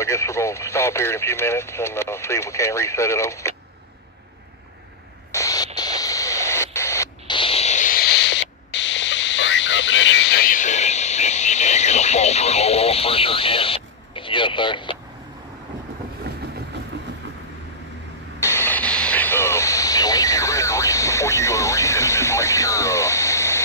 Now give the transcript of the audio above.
I guess we're going to stop here in a few minutes and see if we can't reset it up. All right, copy that. And you said you did get a fault for low oil pressure again? Yes, sir. Yeah, when you get ready to before you go to reset it, just make sure.